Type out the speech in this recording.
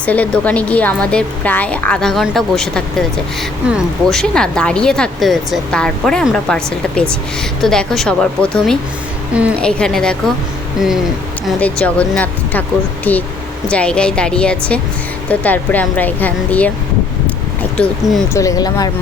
পার্সেলের দোকানে গিয়ে আমাদের প্রায় আধা ঘন্টা বসে থাকতে হয়েছে, বসে না দাঁড়িয়ে থাকতে হয়েছে, তারপরে আমরা পার্সেলটা পেয়েছি। তো দেখো সবার প্রথমেই এখানে দেখো আমাদের জগন্নাথ ঠাকুর ঠিক জায়গায় দাঁড়িয়ে আছে। তো তারপরে আমরা এখান দিয়ে একটু চলে গেলাম। আর।